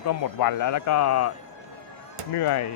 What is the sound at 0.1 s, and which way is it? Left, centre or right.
A man's voice, left.